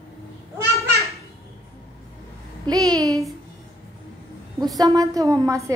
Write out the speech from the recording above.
Please गुस्सा मत हो मम्मा से।